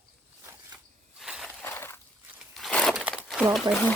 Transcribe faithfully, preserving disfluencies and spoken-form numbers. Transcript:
เลาะไป